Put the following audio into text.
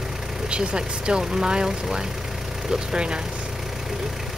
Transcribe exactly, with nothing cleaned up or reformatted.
which is like still miles away. It looks very nice.